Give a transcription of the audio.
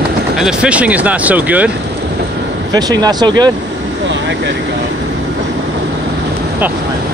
And the fishing is not so good. Fishing not so good? Oh, I gotta go.